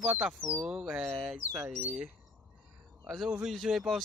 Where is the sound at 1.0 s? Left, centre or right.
Centre.